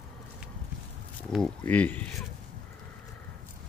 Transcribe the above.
Ooh-wee.